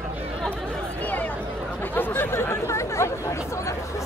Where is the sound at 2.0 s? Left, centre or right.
Left.